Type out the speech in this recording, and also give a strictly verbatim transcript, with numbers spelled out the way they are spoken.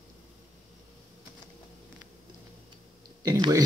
Anyway.